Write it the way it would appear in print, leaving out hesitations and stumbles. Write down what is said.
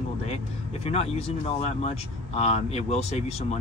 Day. If you're not using it all that much, it will save you some money.